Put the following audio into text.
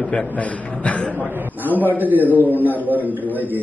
நான் பாட்டுக்கு ஏதோ 1 ரூபா 2 ரூபாய்க்கு.